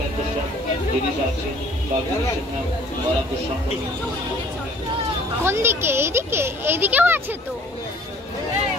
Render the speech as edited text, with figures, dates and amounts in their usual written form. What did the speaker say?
জিনিস আছে, সব জিনিসের নাম বলা তো সম্ভব। কোন দিকে? এইদিকে, এইদিকেও আছে তো।